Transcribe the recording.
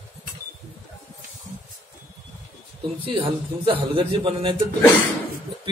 तुमचा हलगर्जीपणा नाही तर तुम्ही.